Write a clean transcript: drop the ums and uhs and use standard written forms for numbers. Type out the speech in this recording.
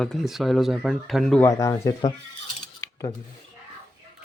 સોયલો છે, પણ ઠંડુ વાતાવરણ છે એટલે.